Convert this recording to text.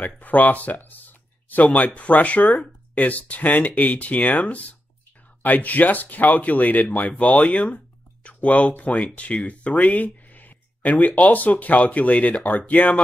Process. So my pressure is 10 atms. I just calculated my volume, 12.23, and we also calculated our gamma.